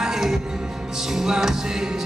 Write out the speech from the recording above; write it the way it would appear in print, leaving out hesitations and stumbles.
It's you I say.